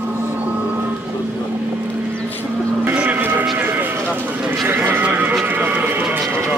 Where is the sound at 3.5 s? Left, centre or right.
Right.